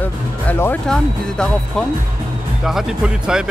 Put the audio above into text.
erläutern, wie Sie darauf kommen? Da hat die Polizei